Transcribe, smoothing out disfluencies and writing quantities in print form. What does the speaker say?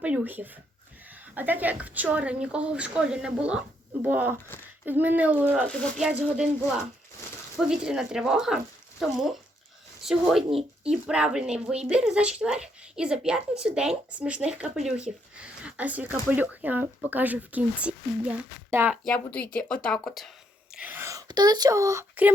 Капелюхів. А так як вчора нікого в школі не було, бо відмінили уроки, бо 5 годин була повітряна тривога, тому сьогодні і правильний вибір за четвер, і за п'ятницю день смішних капелюхів. А свій капелюх я вам покажу в кінці дня. Да, я буду йти отак от. Хто до цього, крім